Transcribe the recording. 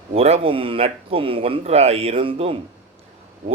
உறவும் நட்பும் ஒன்றாயிருந்தும்.